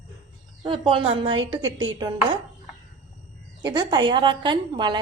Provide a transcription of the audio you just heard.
ഇതിപ്പോൾ നന്നായിട്ട് കിട്ടിയിട്ടുണ്ട്. ഇത് തയ്യാറാക്കാൻ വളരെ